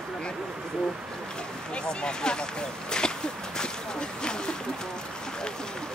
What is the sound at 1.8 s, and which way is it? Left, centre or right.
Speech, left.